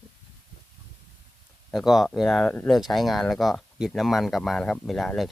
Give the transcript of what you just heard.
แล้วก็เวลาเลิกใช้งานแล้วก็บิดน้ำมันกลับมานะครับ เวลาเลิก